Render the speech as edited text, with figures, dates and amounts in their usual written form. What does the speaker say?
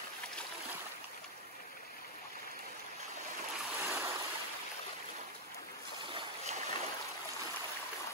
(no speech)